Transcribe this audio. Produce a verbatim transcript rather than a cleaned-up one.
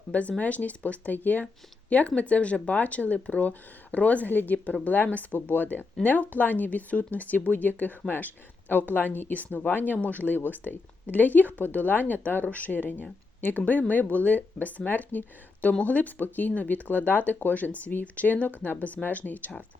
Безмежність постає, як ми це вже бачили при розгляді проблеми свободи, не в плані відсутності будь-яких меж, а в плані існування можливостей для їх подолання та розширення. Якби ми були безсмертні, то могли б спокійно відкладати кожен свій вчинок на безмежний час.